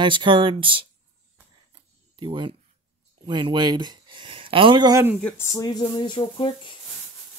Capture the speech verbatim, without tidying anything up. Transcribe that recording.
Nice cards. D. Wayne, Wayne Wade. Uh, let me go ahead and get sleeves in these real quick.